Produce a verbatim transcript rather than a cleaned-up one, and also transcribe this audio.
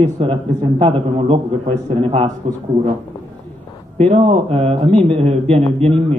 Spesso è rappresentata come un luogo che può essere nefasto, oscuro. Però eh, a me eh, viene, viene in mente.